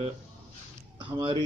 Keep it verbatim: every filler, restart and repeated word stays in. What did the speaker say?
हमारी।